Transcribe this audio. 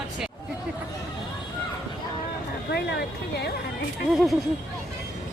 છે. ભઈલા થઈ જાય હો આને.